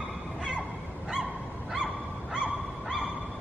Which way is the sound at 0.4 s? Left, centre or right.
Right.